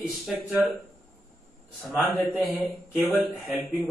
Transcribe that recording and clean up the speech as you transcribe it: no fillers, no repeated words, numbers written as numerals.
Structure समान रहते हैं, केवल हेल्पिंग।